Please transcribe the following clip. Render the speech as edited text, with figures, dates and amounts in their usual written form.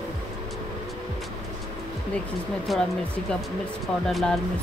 देखिए इसमें थोड़ा मिर्च पाउडर, लाल मिर्च।